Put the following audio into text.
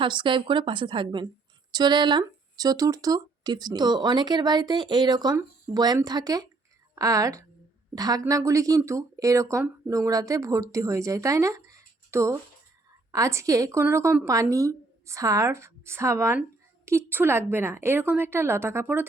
Subscribe করে পাশে থাকবেন। চলে এলাম চতুর্থ টিপস নিয়ে। তো অনেকের বাড়িতে এইরকম বয়াম থাকে আর ঢাকনাগুলি কিন্তু এরকম নোংরাতে ভর্তি হয়ে যায়, তাই না? তো আজকে কোনো রকম পানি, সার্ফ, সাবান কিচ্ছু লাগবে না, এরকম একটা লতা কাপড়ও।